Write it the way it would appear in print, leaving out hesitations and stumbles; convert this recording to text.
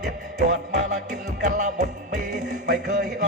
จวดมาละกินกันละหมดปี ไม่เคย